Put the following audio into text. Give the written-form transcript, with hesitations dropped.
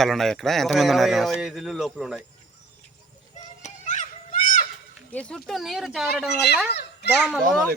ఉన్నాయి ఇక్కడ ఎంతమంది ఉన్నారు? 25 ఇల్లు లోపల ఉన్నాయి. ఈ చుట్టూ నీరు చేరడం వల్ల దోమలు.